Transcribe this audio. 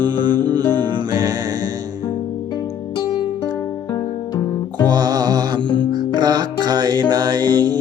แม่ ความรักใครใน